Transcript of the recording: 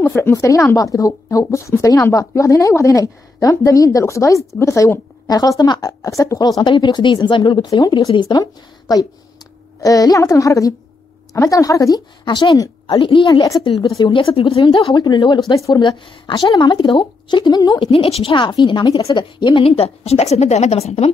مفترين عن بعض كده اهو اهو، بص مفترين عن بعض، في واحدة هنا اهي وواحدة هنا اهي، تمام. ده مين؟ ده ال oxidized glutathione، يعني خلاص تم اكسدته خلاص عن طريق ال peroxidase enzyme اللي هو ال glutathione peroxidase، تمام. طيب ليه عملت أنا الحركة دي؟ عملت أنا الحركة دي عشان ليه يعني ليه اكسدت الجلوتاثيون؟ ليه اكسدت الجلوتاثيون ده وحولته اللي هو ال oxidized form ده؟ عشان لما عملت كده اهو شلت منه 2 H. مش إحنا عارفين ان عملية الاكسدة يا اما ان انت عشان تاكسد مادة مثلا، تمام.